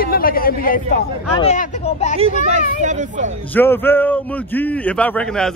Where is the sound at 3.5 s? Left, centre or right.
Centre.